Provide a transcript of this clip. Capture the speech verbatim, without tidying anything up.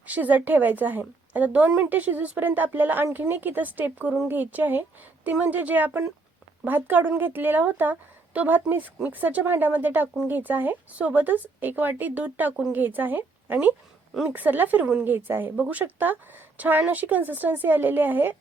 शिजत ठेवायचं आहे. आता दोन मिनिटे शिजूसपर्यंत आपल्याला आणखीन एक इथं स्टेप करून घ्यायची आहे, ती म्हणजे जे आपण भात काढून घेतलेला होता तो भात मिक्स मिक्सरच्या भांड्यामध्ये टाकून घ्यायचा आहे. सोबतच एक वाटी दूध टाकून घ्यायचं आहे आणि मिक्सरला फिरवून घ्यायचं आहे. बघू शकता, छान अशी कन्सिस्टन्सी आलेली आहे.